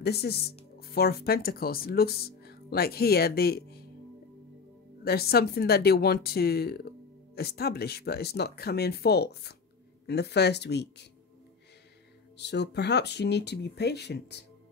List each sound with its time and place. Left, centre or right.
0.0 s speech: left
5.0 s speech: left
12.4 s speech: left